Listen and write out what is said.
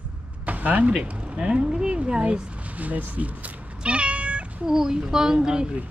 Hungry? Eh? Hungry guys. Let's eat. Ой, hungry.